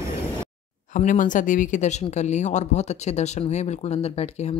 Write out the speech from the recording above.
हमने मनसा देवी के दर्शन कर लिए हैं और बहुत अच्छे दर्शन हुए, बिल्कुल अंदर बैठ के हम।